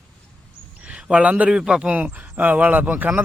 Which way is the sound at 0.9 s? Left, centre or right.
Centre.